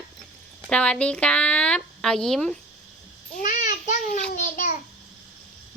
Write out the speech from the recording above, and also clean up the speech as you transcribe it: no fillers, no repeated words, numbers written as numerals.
สวัสดีครับ เอายิ้ม หน้าจ้องน้องเนเดอร์